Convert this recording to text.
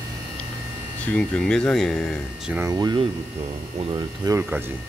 지금 경매장에 지난 월요일부터 오늘 토요일까지.